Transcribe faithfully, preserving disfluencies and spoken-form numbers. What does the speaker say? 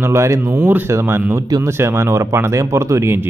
എന്നുള്ള കാര്യം നൂറ് ശതമാനം നൂറ്റിയൊന്ന് ശതമാനം ഉറപ്പാണ്. അദ്ദേഹം പുറത്തു വരികയും ചെയ്യും.